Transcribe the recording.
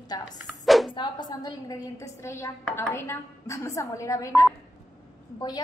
Me estaba pasando el ingrediente estrella, avena. Vamos a moler avena. Voy a